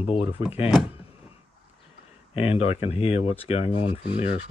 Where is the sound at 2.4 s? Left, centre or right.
Left.